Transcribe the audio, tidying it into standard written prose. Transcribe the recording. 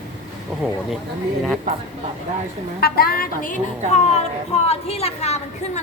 โอ้โห นี่ อันนี้ นี่นะ ปรับได้ใช่ไหม ปรับได้ตรงนี้พอที่ราคามันขึ้นมา